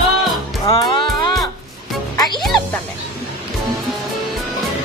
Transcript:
Ah! Ay, ihilap tame.